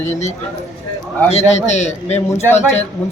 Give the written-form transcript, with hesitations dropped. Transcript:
జరిగింది. ఏదైతే మేము మున్సిపల్